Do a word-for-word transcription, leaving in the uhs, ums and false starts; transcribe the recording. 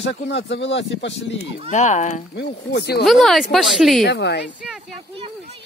Окунаться, вылазь и пошли. Да. Мы уходим. Вылазь, пошли. Давай.